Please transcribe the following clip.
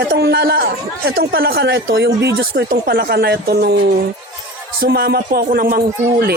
Itong palaka na ito, yung videos ko itong palaka na ito nung sumama po ako ng manghuli.